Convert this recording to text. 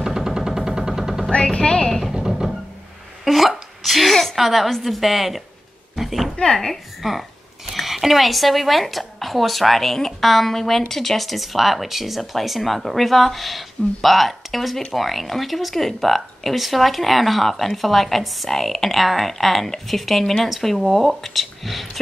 Okay. What? Oh, that was the bed, I think. No. Oh. Anyway, so we went horse riding. We went to Jester's Flat, which is a place in Margaret River, but it was a bit boring. Like, it was good, but it was for like an hour and a half, and for like, I'd say an hour and 15 minutes we walked.